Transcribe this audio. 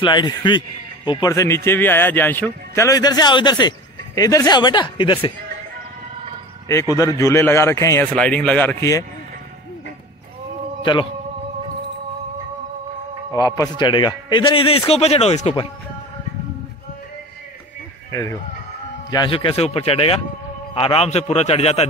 Slide भी ऊपर से नीचे भी आया जियांशु। चलो इधर से आओ, इधर से, इधर से आओ बेटा, इधर से। एक उधर झूले लगा रखे हैं, यह स्लाइडिंग लगा रखी है। चलो वापस चढ़ेगा। इधर इधर, इसके ऊपर चढ़ो, इसके ऊपर। ये देखो जियांशु कैसे ऊपर चढ़ेगा, आराम से पूरा चढ़ जाता है।